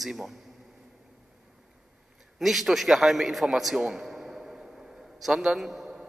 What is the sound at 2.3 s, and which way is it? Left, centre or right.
A man's voice, centre.